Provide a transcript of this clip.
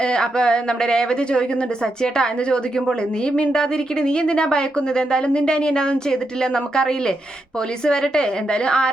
അപ്പൊ നമ്മുടെ രേവതി ചോദിക്കുന്നുണ്ട്, സച്ചിയേട്ടാ എന്ന് ചോദിക്കുമ്പോൾ നീ മിണ്ടാതിരിക്കണേ, നീ എന്തിനാ ഭയക്കുന്നത്? എന്തായാലും നിന്റെ അനിയൻ അതൊന്നും ചെയ്തിട്ടില്ല, നമുക്കറിയില്ലേ, പോലീസ് വരട്ടെ, എന്തായാലും.